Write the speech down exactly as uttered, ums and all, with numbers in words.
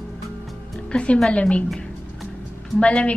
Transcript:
Kasi malamig. Malamig.